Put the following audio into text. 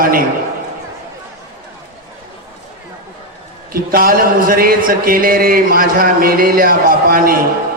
की काल मुजरेच केले रे माझ्या मेलेल्या बापाने.